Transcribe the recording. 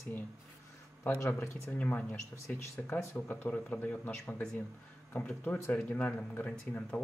Также обратите внимание, что все часы Casio, которые продает наш магазин, комплектуются оригинальным гарантийным талоном.